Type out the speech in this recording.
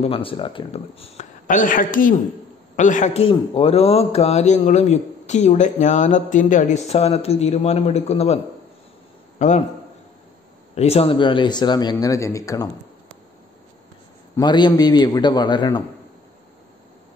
മനസ്സിലാക്കേണ്ടത്. അൽ ഹക്കീം, അൽ ഹക്കീം ഓരോ കാര്യങ്ങളും യുക്തിയുടെ ജ്ഞാനത്തിന്റെ അടിസ്ഥാനത്തിൽ തീരുമാനമെടുക്കുന്നവൻ. അതാണ് ഈസാ നബി അലൈഹി സ്വലാം എങ്ങനെ ജനിക്കണം, മറിയം ബീവി എവിടെ വളരണം,